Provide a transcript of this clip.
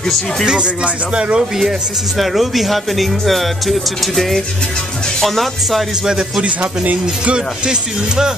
You can see people getting lined This is up. Nairobi, yes. This is Nairobi happening today. On that side is where the food is happening. Good, tasty.